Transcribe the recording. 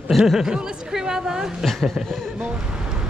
Coolest crew ever.